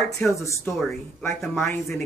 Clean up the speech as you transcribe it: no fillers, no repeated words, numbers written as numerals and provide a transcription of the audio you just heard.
Art tells a story, like the Mayans and